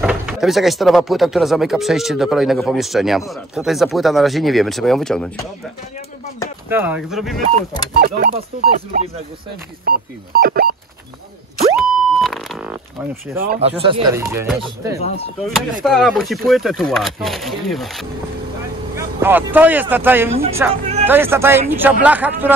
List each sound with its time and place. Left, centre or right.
0.0 s speech: centre
6.7 s speech: centre
7.9 s speech: right
11.7 s a sound: centre
13.4 s speech: right; by 15.0 s centre
15.0 s speech: left
15.4 s speech: centre